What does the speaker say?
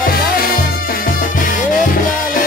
Bailar. Échale.